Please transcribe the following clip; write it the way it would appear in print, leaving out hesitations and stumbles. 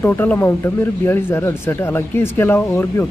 Total amount है मेरे 42,068। हालांकि इसके अलावा और भी।